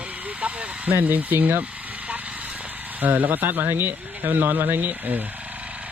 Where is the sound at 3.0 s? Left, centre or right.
Right.